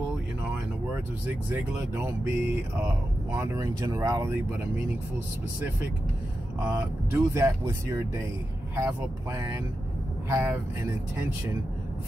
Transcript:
You know, in the words of Zig Ziglar, don't be a wandering generality, but a meaningful specific. Do that with your day. Have a plan, have an intention.